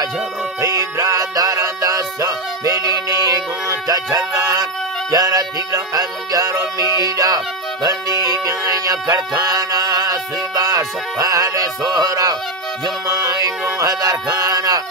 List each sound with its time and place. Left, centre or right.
0.6 s music: right
12.8 s speech: right